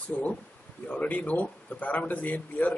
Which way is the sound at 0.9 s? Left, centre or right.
Left.